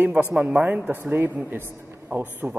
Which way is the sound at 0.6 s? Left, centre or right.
Right.